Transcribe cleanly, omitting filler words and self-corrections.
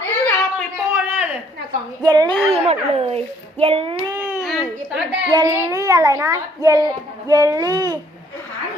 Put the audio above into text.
ยาปีโป้แน่เลย เยลลี่หมดเลย เยลลี่ เยลลี่อะไรนะ เยลลี่